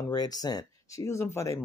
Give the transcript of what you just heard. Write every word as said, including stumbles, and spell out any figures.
red cent. She used them for their